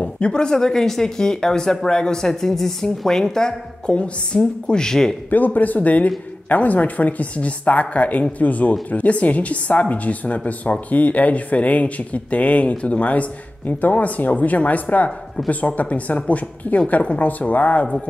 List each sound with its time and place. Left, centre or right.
0.0 s speech: left
3.9 s a woman's voice: left
4.4 s speech: centre
5.3 s a woman's voice: left
15.0 s speech: centre
15.6 s a woman's voice: left